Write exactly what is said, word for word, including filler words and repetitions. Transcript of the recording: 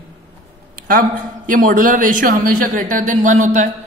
अब ये modular ratio हमेशा greater than one होता है।